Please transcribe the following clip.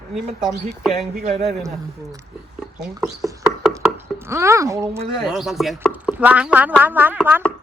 นี่มันตำพริกแกงพริกอะไรได้เลยนะผม อืม เอาลงไปเรื่อย ลองฟังเสียง หวานหวานหวานหวานหวาน